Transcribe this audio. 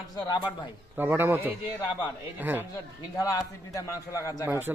Rubber ভাই। রাবারটার মতো। এই যে রাবার, এই যে চামচা ঢিল ঢালা আছে, বিদা মাংস লাগার জায়গা। মাংস।